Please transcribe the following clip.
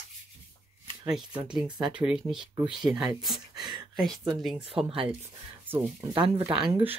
Rechts und links natürlich nicht durch den Hals. Rechts und links vom Hals. So, und dann wird er angeschaut.